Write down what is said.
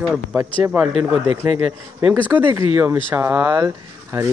और बच्चे पार्टी उनको देखने के। मैम किसको देख रही हो? मिशाल। हरी।